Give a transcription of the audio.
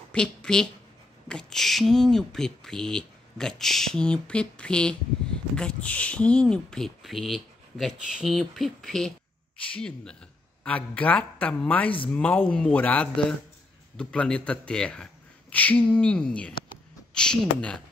Pepe, gatinho Pepe, gatinho Pepe, gatinho Pepe, gatinho Pepe. Tina, a gata mais mal-humorada do planeta Terra. Tininha, Tina.